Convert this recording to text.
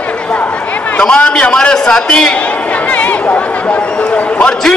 तमाम ही हमारे साथी और जिन।